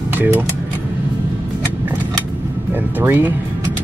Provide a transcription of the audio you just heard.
2 and 3.